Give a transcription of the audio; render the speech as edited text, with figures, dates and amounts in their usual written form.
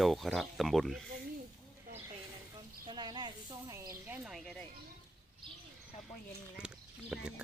จ้าคณะตำบล บ่มีต้องไปนั่นก่อนตอนหน้าสิส่งให้ยายหน่อยก็ได้ ถ้าบ่เห็นนะ บรรยาก